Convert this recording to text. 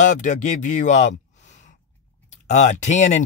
Love to give you 10 and